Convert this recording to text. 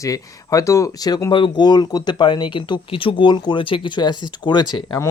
হয়তো সেরকমভাবে গোল করতে পারেনি, কিন্তু কিছু গোল করেছে, কিছু অ্যাসিস্ট করেছে। এমন।